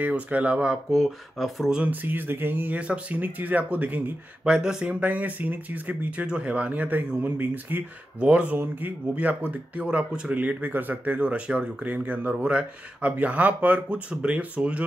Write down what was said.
उसके अलावा आपको फ्रोजन सीज दिखेंगी, ये सब सीनिक चीज़ें आपको दिखेंगी। But at the same time ये सीनिक चीज़ के पीछे जो हैवानियत है ह्यूमन बींग्स की, वॉर जोन की, वो भी आपको दिखती है और आप कुछ रिलेट भी कर सकते हैं जो रशिया और यूक्रेन के अंदर हो रहा है। अब यहाँ पर कुछ ब्रेव सोल्जर्स।